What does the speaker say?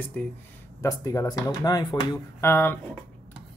The Dusty Galaxy Note 9 for you.